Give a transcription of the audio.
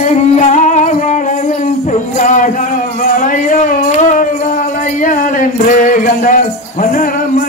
வளையல் செய்தார். வளையோ வளையல் என்று கண்டார். மன்னரம்.